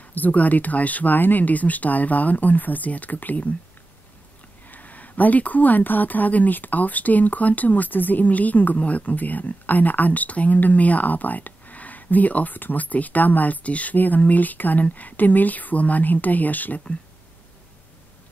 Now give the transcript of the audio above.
Sogar die drei Schweine in diesem Stall waren unversehrt geblieben. Weil die Kuh ein paar Tage nicht aufstehen konnte, musste sie im Liegen gemolken werden. Eine anstrengende Mehrarbeit. Wie oft musste ich damals die schweren Milchkannen dem Milchfuhrmann hinterher schleppen.